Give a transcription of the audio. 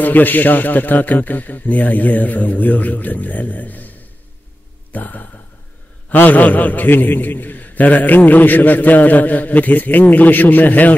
Your shaft taken nea je verwürden. Da. Harold König, der English Ratjada mit his English.